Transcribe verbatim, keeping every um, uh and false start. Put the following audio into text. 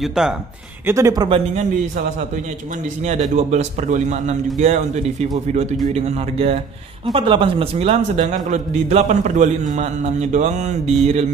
Juta. Itu di perbandingan di salah satunya. Cuman di sini ada dua belas per dua lima enam juga untuk di Vivo V dua puluh tujuh i dengan harga empat delapan sembilan sembilan, sedangkan kalau di delapan per dua lima enam nya doang di Realme.